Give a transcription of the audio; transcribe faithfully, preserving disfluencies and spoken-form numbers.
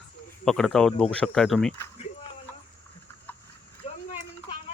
पकडत आहोत, बघू शकताय तुम्ही.